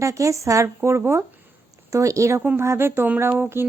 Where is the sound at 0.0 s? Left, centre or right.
Right.